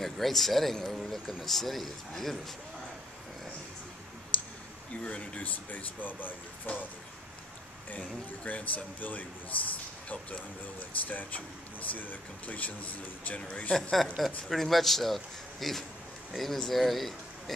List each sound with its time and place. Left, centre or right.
0.0 s speech: centre
4.3 s clicking: left
5.0 s speech: left
8.5 s speech: left
10.0 s speech: left
10.8 s speech: left
14.1 s speech: centre